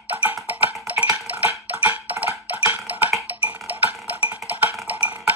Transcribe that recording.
(no speech)